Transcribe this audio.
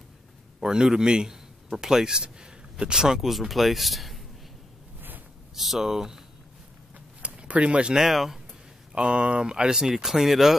Or new to me, replaced. The trunk was replaced. So pretty much now, I just need to clean it up.